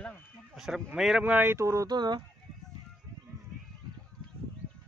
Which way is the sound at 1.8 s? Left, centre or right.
Right.